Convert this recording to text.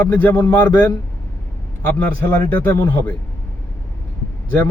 আপনি যেমন মারবেন আপনার স্যালারিটা তেমন হবে। যেমন।